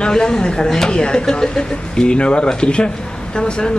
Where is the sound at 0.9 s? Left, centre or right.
Left.